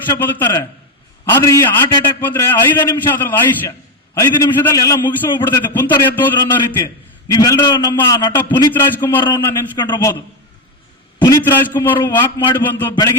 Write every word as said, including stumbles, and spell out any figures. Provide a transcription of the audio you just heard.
ವರ್ಷ ಬದುಕ್ತಾರೆ. ಆದ್ರೆ ಈ ಹಾರ್ಟ್ ಅಟ್ಯಾಕ್ ಬಂದ್ರೆ ಐದೇ ನಿಮಿಷ ಅದ್ರದ್ದು ಆಯುಷ್ಯ. ಐದು ನಿಮಿಷದಲ್ಲಿ ಎಲ್ಲ ಮುಗಿಸಿ ಹೋಗ್ಬಿಡ್ತೈತೆ, ಕುಂತರ್ ಎದ್ದು ಹೋದ್ರು ಅನ್ನೋ ರೀತಿ. ನೀವೆಲ್ಲರೂ ನಮ್ಮ ನಟ ಪುನೀತ್ ರಾಜ್ಕುಮಾರ್ ಅವ್ರನ್ನ ನೆನ್ಸ್ಕೊಂಡಿರ್ಬೋದು. ಪುನೀತ್ ರಾಜ್ಕುಮಾರ್ ವಾಕ್ ಮಾಡಿ ಬಂದು ಬೆಳಗ್ಗೆ.